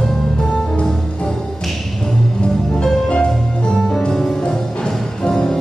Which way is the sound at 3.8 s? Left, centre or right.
Centre.